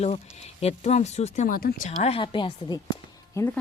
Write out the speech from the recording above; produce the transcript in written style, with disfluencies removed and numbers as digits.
Earthworms చూస్తే మాత్రం చాలా హ్యాపీ వేస్తుంది. ఎందుకంటే.